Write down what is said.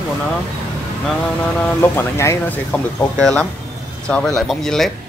Của nó lúc mà nó nháy nó sẽ không được ok lắm so với lại bóng dưới led.